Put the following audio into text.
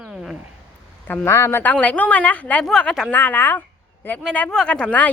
ทำนามันต้องเหล็กนู้นมันนะได้พวกก็ทำนาแล้วเหล็กไม่ได้พวกก็ทำนา